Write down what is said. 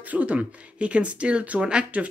Through them. He can still, through an act of